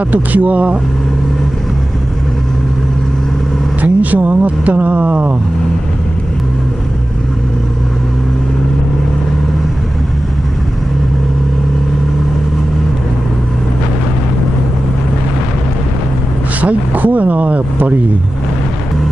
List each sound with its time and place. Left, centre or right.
0.1 s speech: right
3.8 s speech: right
16.6 s speech: right